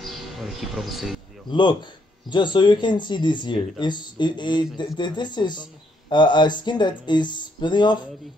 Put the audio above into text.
Olha aqui pra vocês. Look, just so you can see this here. This is a skin that is peeling off.